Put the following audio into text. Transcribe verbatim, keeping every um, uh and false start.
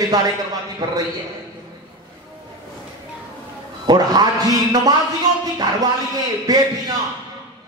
इशारे करवाती फिर रही है। और हाजी नमाजियों की घरवालियां, बेटियां।